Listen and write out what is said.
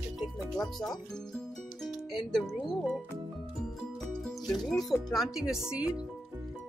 To take my gloves off. And the rule for planting a seed.